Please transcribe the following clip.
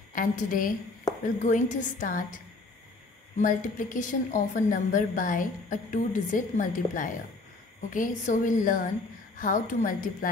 And today we're going to start multiplication of a number by a two-digit multiplier. Okay, so we'll learn how to multiply.